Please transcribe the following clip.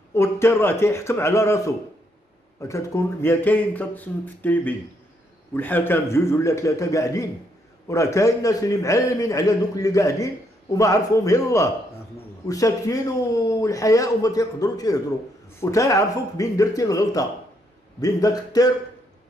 والطير راه تيحكم على راسو، تتكون 200 تتصنت في ال tribune والحكم جوج ولا ثلاثة قاعدين، وراه كاين الناس اللي معلمين على دوك اللي قاعدين وما عرفهم غير الله وساكتين والحياء وما تيقدروش يهضروا، وتيعرفوك بين درتي الغلطة بين داك الطير.